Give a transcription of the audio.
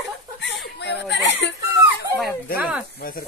Voy a botar esto, no voy a Vaya, vamos.